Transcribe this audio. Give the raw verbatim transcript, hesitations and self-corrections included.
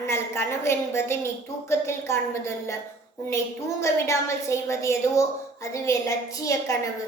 ஆனால் கனவு என்பது நீ தூக்கத்தில் காண்பதல்ல. உன்னை தூங்க விடாமல் செய்வது எதுவோ அதுவே லட்சிய கனவு.